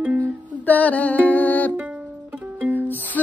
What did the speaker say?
誰。